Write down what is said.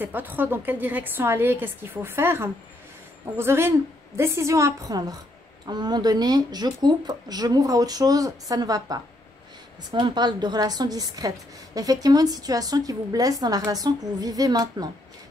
Pas trop dans quelle direction aller, qu'est-ce qu'il faut faire. Donc vous aurez une décision à prendre. À un moment donné, je coupe, je m'ouvre à autre chose, ça ne va pas. Parce qu'on parle de relation discrète. Il y a effectivement une situation qui vous blesse dans la relation que vous vivez maintenant.